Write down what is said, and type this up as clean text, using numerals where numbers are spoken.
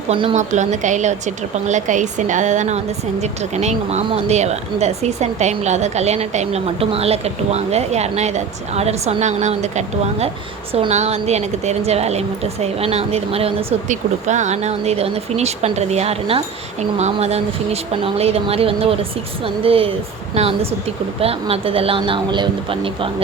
பொண்ணு மாப்பிள்ளை வந்து கையில் வச்சிட்ருப்பாங்கள்ல கை செண்டு, அதை தான் நான் வந்து செஞ்சிட்ருக்கேனே. எங்கள் மாமா வந்து இந்த சீசன் டைமில், அதாவது கல்யாண டைமில் மட்டும் மாலை கட்டுவாங்க. யாருன்னா ஏதாச்சும் ஆர்டர் சொன்னாங்கன்னா வந்து கட்டுவாங்க. ஸோ நான் வந்து எனக்கு தெரிஞ்ச வேலையை மட்டும் செய்வேன். நான் வந்து இது மாதிரி வந்து சுற்றி கொடுப்பேன். ஆனால் வந்து இதை வந்து ஃபினிஷ் பண்ணுறது யாருன்னா எங்கள் மாமா தான் வந்து ஃபினிஷ் பண்ணுவாங்களே. இதை மாதிரி வந்து ஒரு 6 வந்து நான் வந்து சுற்றி கொடுப்பேன். மற்றதெல்லாம் வந்து அவங்களே வந்து பண்ணிப்பாங்க.